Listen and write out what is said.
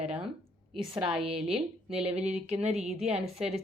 ഇസ്രായേലിൽ നിലവിലിരിക്കുന്ന രീതി അനുസരിച്ച്.